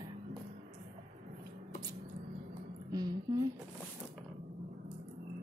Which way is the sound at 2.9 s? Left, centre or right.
Centre.